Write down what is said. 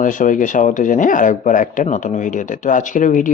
সবাইকে স্বাগত জানাই আর একবার একটা নতুন ভিডিওতে। তো আজকের ভিডিও।